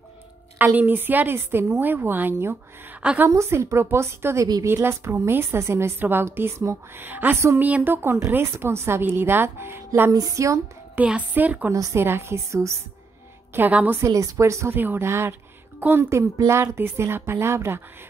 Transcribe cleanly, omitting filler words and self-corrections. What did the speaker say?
Al iniciar este nuevo año, hagamos el propósito de vivir las promesas de nuestro bautismo, asumiendo con responsabilidad la misión de hacer conocer a Jesús. Que hagamos el esfuerzo de orar, contemplar desde la palabra,